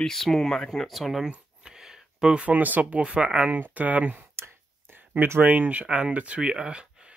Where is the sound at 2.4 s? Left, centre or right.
Right.